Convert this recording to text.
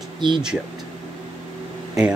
Egypt.